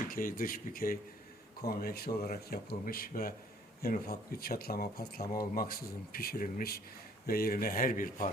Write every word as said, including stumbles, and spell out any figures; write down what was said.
Bükey, dış bükey, konveks olarak yapılmış ve en ufak bir çatlama patlama olmaksızın pişirilmiş ve yerine her bir parça.